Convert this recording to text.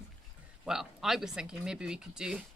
Well, I was thinking maybe we could do